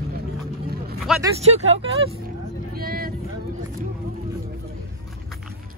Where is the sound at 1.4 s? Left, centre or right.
Centre.